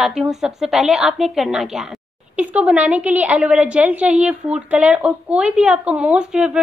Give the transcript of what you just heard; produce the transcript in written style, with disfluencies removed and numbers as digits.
बताती हूँ सबसे पहले आपने करना क्या है। इसको बनाने के लिए aloe vera gel चाहिए, फूड कलर और कोई भी आपका मोस्ट फेवरेट।